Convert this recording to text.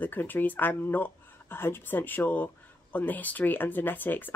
Countries. I'm not 100% sure on the history and genetics.